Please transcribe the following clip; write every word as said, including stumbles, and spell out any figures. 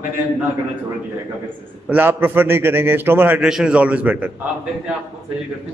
मैंने ना करना छोड़ दिया है काफी अरसे से। मतलब आप प्रेफर नहीं करेंगे, stromal hydration is always better. आप देखते हैं, आप खुद सही करते हैं।